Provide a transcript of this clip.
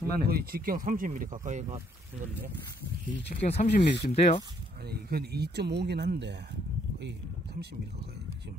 엄청나네. 거의 직경 30mm 가까이 같은 건데. 이 직경 30mm쯤 돼요? 아니, 이건 2.5긴 한데 거의 30mm 가까이 지금.